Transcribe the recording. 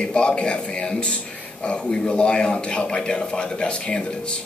Bobcat fans who we rely on to help identify the best candidates.